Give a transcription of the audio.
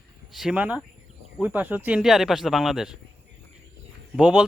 সীমানা, ওই পাশে হচ্ছে ইন্ডিয়া আর এই পাশে হচ্ছে বাংলাদেশ। বউ।